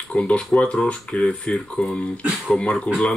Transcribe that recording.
Con dos cuatros, quiere decir con Marcus.